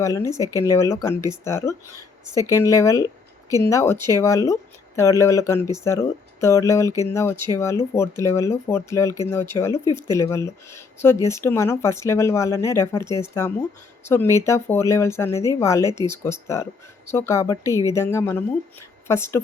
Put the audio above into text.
వాళ్ళని సెకండ్ లెవెల్లో కనిపిస్తారు. సెకండ్ లెవెల్ కింద వచ్చేవాళ్ళు థర్డ్ లెవెల్లో కనిపిస్తారు. థర్డ్ లెవెల్ కింద వచ్చేవాళ్ళు ఫోర్త్ లెవెల్లో, ఫోర్త్ లెవెల్ కింద వచ్చేవాళ్ళు ఫిఫ్త్ లెవెల్లో. సో జస్ట్ మనం ఫస్ట్ లెవెల్ వాళ్ళనే రెఫర్ చేస్తాము. సో మిగతా 4 లెవెల్స్ అనేది వాళ్ళే తీసుకొస్తారు. సో కాబట్టి ఈ విధంగా మనము ఫస్ట్.